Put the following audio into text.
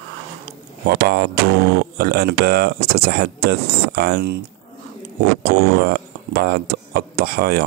وبعض الأنباء تتحدث عن وقوع بعض الضحايا.